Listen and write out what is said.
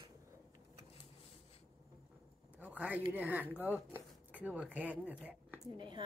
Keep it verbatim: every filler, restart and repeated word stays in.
เขาขายอยู่ในห้างก็คือว่าแข็งแท้ อยู่ในห้าง.